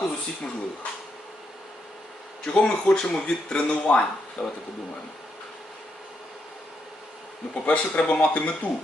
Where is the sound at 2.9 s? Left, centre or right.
Centre.